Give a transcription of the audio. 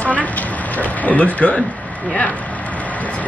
On it? Oh, it looks good. Yeah.